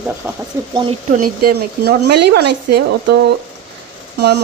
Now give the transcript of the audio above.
দেখো আজকে পনির টনির দিয়ে মেখে নর্মালি বানাইছে, ও তো।